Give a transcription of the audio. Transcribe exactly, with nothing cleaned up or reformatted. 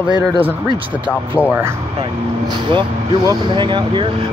Elevator doesn't reach the top floor. All right. Well, you're welcome to hang out here.